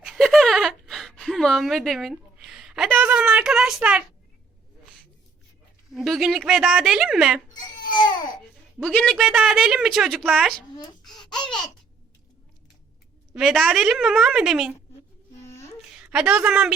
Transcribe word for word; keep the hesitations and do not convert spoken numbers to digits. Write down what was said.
Muhammed Emin. Hadi o zaman arkadaşlar. Bugünlük veda edelim mi? Bugünlük veda edelim mi çocuklar? Evet. Veda edelim mi Muhammed Emin? Hadi o zaman.